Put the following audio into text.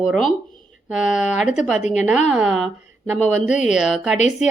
போகிறோம். அடுத்து பார்த்திங்கன்னா நம்ம வந்து கடைசி.